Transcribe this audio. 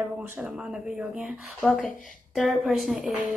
Never gonna shout them out in the video again. But okay, third person is.